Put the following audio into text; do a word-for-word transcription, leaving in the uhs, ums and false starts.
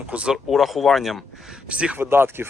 З урахуванням всіх видатків.